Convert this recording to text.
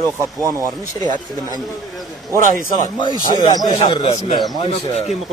Point noir نشريها تخدم عندي وراهي صرات. ماهيش الراب، لا ماهيش.